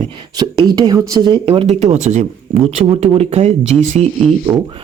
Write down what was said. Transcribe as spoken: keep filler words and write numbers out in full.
So এইটাই হচ্ছে যে এবার দেখতে পাচ্ছ যে গুচ্ছ ভর্তি পরীক্ষায় জিসিই ও।